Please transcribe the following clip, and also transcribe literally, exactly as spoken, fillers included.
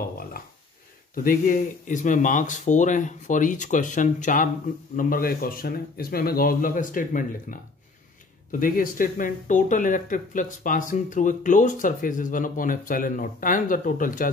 वाला। तो देखिए इसमें मार्क्स फोर हैं for each question, चार नंबर का एक क्वेश्चन है। इसमें हमें गॉस लॉ का स्टेटमेंट लिखना है। तो देखिए statement, total electric flux passing through a closed surface is one upon epsilon naught times the total charge.